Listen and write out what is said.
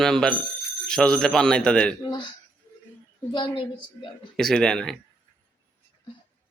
Member সহযোগিতা পান নাই তাদের? না, জানি কিছু জানি। কিছুই দেয় নাই।